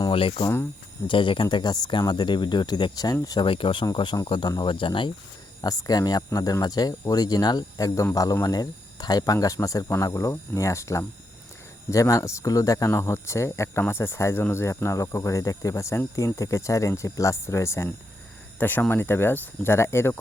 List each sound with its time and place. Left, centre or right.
1.0 s speech: left
1.5 s speech: left
5.6 s speech: left
12.9 s speech: left
18.6 s speech: left